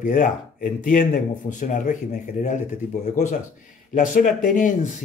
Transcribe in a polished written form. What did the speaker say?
Propiedad. ¿Entiende cómo funciona el régimen general de este tipo de cosas? La sola tenencia.